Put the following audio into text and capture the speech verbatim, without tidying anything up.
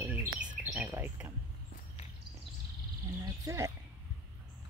Leaves, but I like them. And that's it.